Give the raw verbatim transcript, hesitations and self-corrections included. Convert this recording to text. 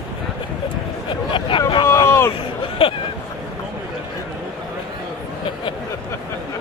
Come on!